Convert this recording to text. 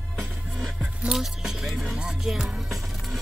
Monster Jam, Monster Jam.